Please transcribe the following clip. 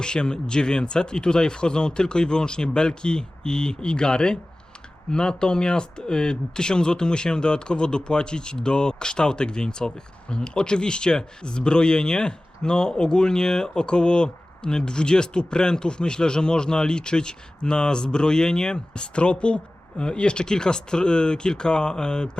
8900 i tutaj wchodzą tylko i wyłącznie belki i gary. Natomiast 1000 zł musiałem dodatkowo dopłacić do kształtek wieńcowych. Oczywiście zbrojenie, no ogólnie około 20 prętów myślę, że można liczyć na zbrojenie stropu. I jeszcze kilka